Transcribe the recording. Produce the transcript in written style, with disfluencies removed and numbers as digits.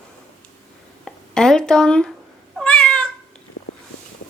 Elton.